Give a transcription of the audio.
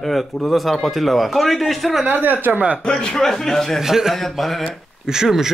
Evet, burada da Sarp Atilla var. Konuyu değiştirme, nerede yatacağım ben? Nerede yatarsan yat, bana ne? Üşürüm.